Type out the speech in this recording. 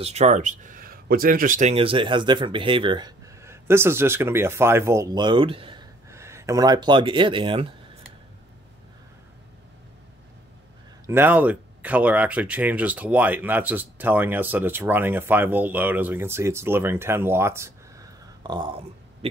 Is charged. What's interesting is it has different behavior. This is just going to be a 5-volt load, and when I plug it in, now the color actually changes to white, and that's just telling us that it's running a 5-volt load. As we can see, it's delivering 10 watts. You